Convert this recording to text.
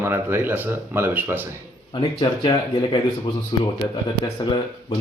प्रमाणात राहील असं मला विश्वास आहे. अनेक चर्चा गेल्या काही दिवसापासून सुरू होत्या, आता त्या सगळ्या बंद.